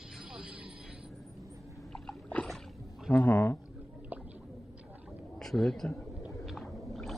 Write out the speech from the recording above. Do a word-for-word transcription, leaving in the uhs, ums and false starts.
Ага. Чуєте?